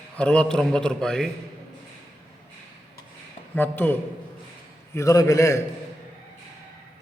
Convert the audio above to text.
69 ರೂಪಾಯಿ ಮತ್ತು ಇದರ ಬೆಲೆ.